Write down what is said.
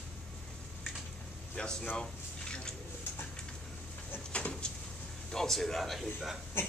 Yes, no? Don't say that. I hate that.